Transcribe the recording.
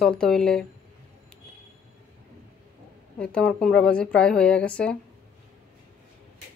চলতে হইলে। এই তো আমার কুমড়া ভাজি প্রায় হয়ে গেছে।